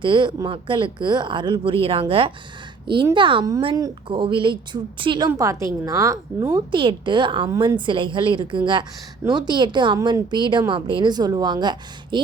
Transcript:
மக்களுக்கு அருள் புரிகிறாங்க. இந்த அம்மன் கோவிலை சுற்றிலும் பார்த்தீங்கன்னா 108 அம்மன் சிலைகள் இருக்குங்க. 108 அம்மன் பீடம் அப்படின்னு சொல்லுவாங்க.